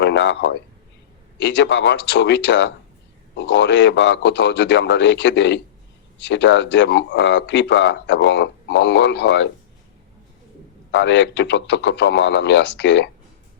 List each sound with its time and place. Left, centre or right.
0.0 s speech: left
10.9 s speech: left